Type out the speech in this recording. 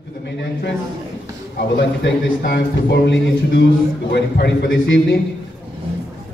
To the main entrance, I would like to take this time to formally introduce the wedding party for this evening.